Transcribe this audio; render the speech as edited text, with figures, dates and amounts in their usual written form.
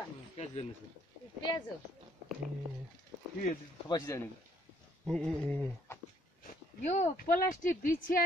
प्याज बेच्नु। प्याज हो। ए। थपासी जाने। ए। यो प्लास्टिक बिछिया।